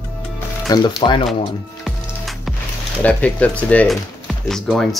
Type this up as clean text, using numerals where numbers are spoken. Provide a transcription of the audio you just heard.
And the final one that I picked up today is going